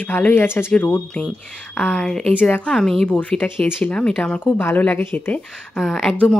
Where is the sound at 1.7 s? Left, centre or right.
Centre.